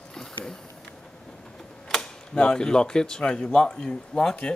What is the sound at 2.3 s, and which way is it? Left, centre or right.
Speech, centre.